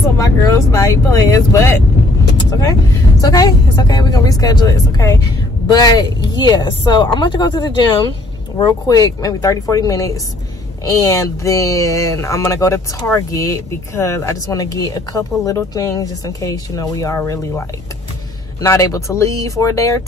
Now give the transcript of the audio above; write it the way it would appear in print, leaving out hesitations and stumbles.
My girls' night plans, but it's okay. It's okay. It's okay. We're gonna reschedule it. It's okay. But yeah, so I'm about to go to the gym real quick, maybe 30, 40 minutes. And then I'm gonna go to Target because I just want to get a couple little things just in case, you know, we are really like not able to leave for a day or